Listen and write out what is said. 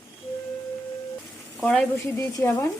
কড়াই বসিয়ে দিয়েছি আবার।